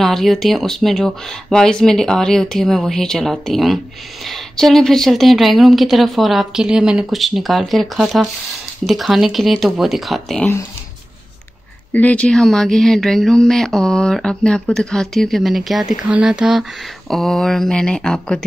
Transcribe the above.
आ रही होती है, उसमें जो वॉइस मेरी आ रही होती है मैं वही चलाती हूँ। चलें फिर चलते हैं ड्राइंग रूम की तरफ, और आपके लिए मैंने कुछ निकाल के रखा था दिखाने के लिए, तो वो दिखाते हैं। ले जी, हम आगे हैं ड्राइंग रूम में और अब मैं आपको दिखाती हूँ कि मैंने क्या दिखाना था और मैंने आपको।